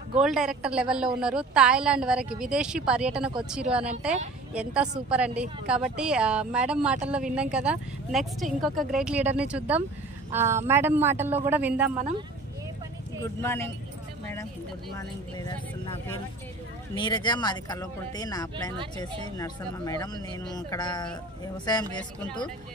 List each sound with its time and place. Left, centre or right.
0.2 s speech: centre
5.1 s a man's voice: centre
13.2 s speech: centre
15.0 s speech: centre
16.9 s speech: centre